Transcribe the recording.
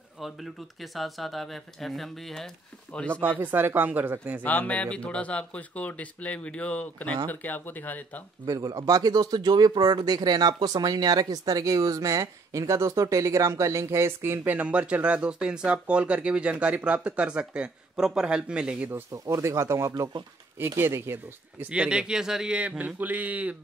और ब्लूटूथ के साथ साथ आप FM भी है और मतलब काफ़ी सारे काम कर सकते हैं। हाँ, मैं अभी थोड़ा सा आपको इसको display video connect करके आपको दिखा देता हूँ। बिल्कुल। अब बाकी दोस्तों जो भी प्रोडक्ट देख रहे हैं ना, आपको समझ नहीं आ रहा किस तरह के यूज़ में है, इनका दोस्तों टेलीग्राम का लिंक है, स्क्रीन पे नंबर चल रहा है दोस्तों, इनसे आप कॉल करके भी जानकारी प्राप्त कर सकते हैं, प्रॉपर हेल्प मिलेगी दोस्तों। और दिखाता हूँ आप लोग को, एक ये देखिए दोस्तों, ये देखिए सर, ये बिल्कुल ही।